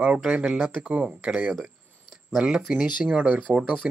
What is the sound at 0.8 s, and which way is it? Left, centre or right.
Speech, right.